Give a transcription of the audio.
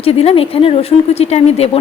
দিলাম। এখানে রসুন কুচিটা আমি দেবো।